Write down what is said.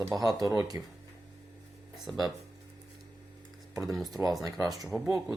За багато років себе продемонстрував з найкращого боку.